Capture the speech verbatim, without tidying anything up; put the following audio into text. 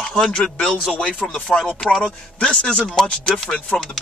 hundred builds away from the final product. This isn't much different from the